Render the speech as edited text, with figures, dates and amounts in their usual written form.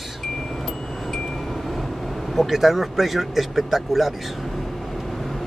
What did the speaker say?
Porque están unos precios espectaculares.